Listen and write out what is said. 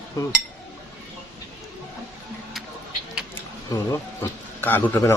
กาหลุดเลยพี่น้อง